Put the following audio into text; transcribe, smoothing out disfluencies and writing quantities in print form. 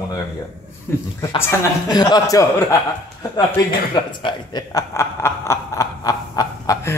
Ngono kan ya. Jangan. Aja ora. Ora pengen rasake.